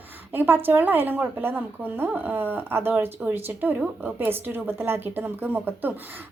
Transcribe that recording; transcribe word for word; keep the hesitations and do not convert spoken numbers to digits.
അല്ലെങ്കിൽ പച്ചവെള്ളം ആയാലും കുഴപ്പമില്ല. നമുക്കൊന്ന് അത് ഒഴിച്ചിട്ട് ഒരു പേസ്റ്റ് രൂപത്തിലാക്കിയിട്ട് നമുക്ക് മുഖത്തും.